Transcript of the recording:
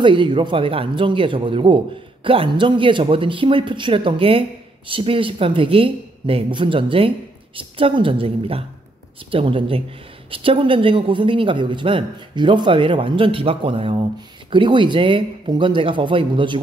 이제 유럽 사회가 안정기에 접어들고 그 안정기에 접어든 힘을 표출했던 게 11, 13세기 네, 무슨 전쟁? 십자군 전쟁입니다. 십자군 전쟁. 십자군 전쟁은 곧 선생님과 배우겠지만 유럽 사회를 완전 뒤바꿔놔요. 그리고 이제 봉건제가 서서히 무너지고.